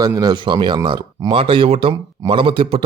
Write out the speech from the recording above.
ఆంజనేయ స్వామి అన్నారు. మాట ఇవ్వటం, మడమ తిప్పటం.